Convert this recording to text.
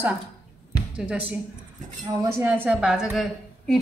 蒜，就这些。我们现在先把这个芋。